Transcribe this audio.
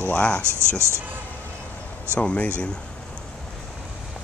Glass, it's just so amazing.